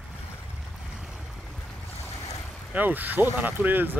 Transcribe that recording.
É o show da natureza.